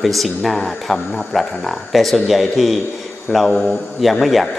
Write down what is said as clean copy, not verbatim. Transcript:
เป็นสิ่งน่าทำน่าปรารถนาแต่ส่วนใหญ่ที่เรายังไม่อยาก